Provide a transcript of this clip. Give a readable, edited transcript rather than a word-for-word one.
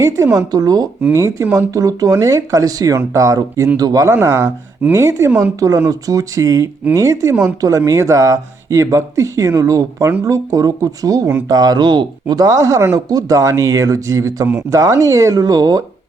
నీతిమంతులు నీతిమంతులతోనే కలిసి ఉంటారు. ఇందువలన నీతిమంతులను చూచి నీతిమంతుల మీద ఈ భక్తిహీనులు పండ్లు కొరుకుచూ ఉంటారు. ఉదాహరణకు దానియేలు జీవితము. దానియేలులో